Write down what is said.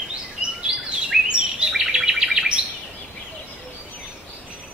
(no speech)